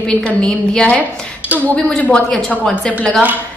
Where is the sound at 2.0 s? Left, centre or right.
Left.